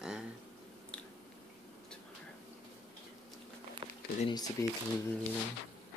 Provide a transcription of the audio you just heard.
Tomorrow. Because it needs to be clean, you know.